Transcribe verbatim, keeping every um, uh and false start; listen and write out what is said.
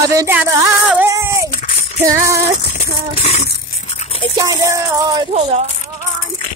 Driving down the highway. It's kinda hard to hold on.